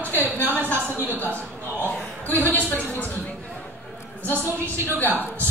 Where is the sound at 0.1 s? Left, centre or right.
Right.